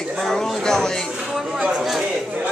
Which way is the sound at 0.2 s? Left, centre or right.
Centre.